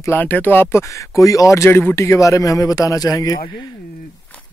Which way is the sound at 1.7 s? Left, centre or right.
Left.